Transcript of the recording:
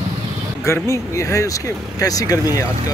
गर्मी है उसकी, कैसी गर्मी है आजकल?